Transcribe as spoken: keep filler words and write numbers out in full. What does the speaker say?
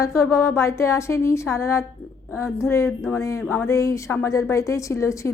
কালকে ওর বাবা বাড়িতে আসেনি, সারা রাত ধরে মানে আমাদের এই শ্যামবাজার বাড়িতেই ছিল ছিল।